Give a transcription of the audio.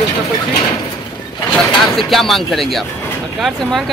उसका कोई ठीक। सरकार से क्या मांग करेंगे आप? सरकार से मांग।